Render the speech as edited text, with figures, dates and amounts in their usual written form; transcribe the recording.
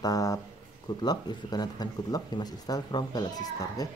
Tap Good Lock. If you cannot find Good Lock, you must install from Galaxy Store. Okay.